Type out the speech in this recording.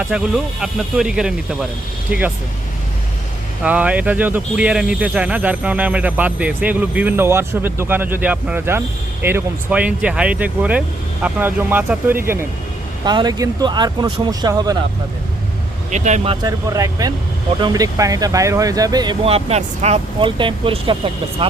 মাচাগুলো আপনার তৈরি করে নিতে পারেন, ঠিক আছে। এটা যেহেতু কুরিয়ারে নিতে চায় না, যার কারণে আমি এটা বাদ দিয়েছি। এগুলো বিভিন্ন ওয়ার্কশপের দোকানে যদি আপনারা যান, এরকম 6 ইঞ্চি হাইটে করে আপনারা যদি মাচা তৈরি কেনেন, তাহলে কিন্তু আর কোনো সমস্যা হবে না আপনাদের। এটাই মাচার উপর রাখবেন, অটোমেটিক পানিটা বাইর হয়ে যাবে এবং আপনার ছাদ অল টাইম পরিষ্কার থাকবে। ছাদ।